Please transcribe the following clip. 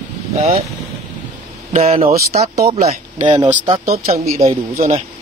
Đấy. Đề nổ start stop này, đề nổ start stop trang bị đầy đủ rồi này.